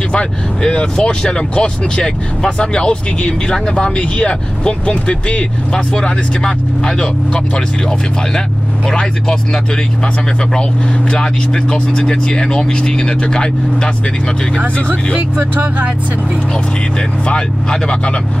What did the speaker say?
Jeden Fall Vorstellung, Kostencheck, was haben wir ausgegeben, wie lange waren wir hier, Punkt, Punkt, pp, was wurde alles gemacht. Also kommt ein tolles Video auf jeden Fall, ne? Und Reisekosten natürlich, was haben wir verbraucht? Klar, die Spritkosten sind jetzt hier enorm gestiegen in der Türkei. Das werde ich natürlich im Also nächsten Video. Rückweg wird teurer als Hinweg. Auf jeden Fall. Hadi bakalım.